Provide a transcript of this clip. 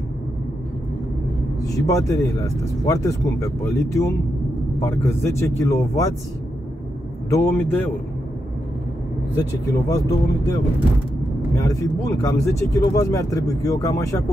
Și bateriile astea sunt foarte scumpe. Pe litium, parcă 10 kW, 2000 de euro. 10 kW, 2000 de euro. Mi-ar fi bun, cam 10 kW mi-ar trebui, că eu cam așa.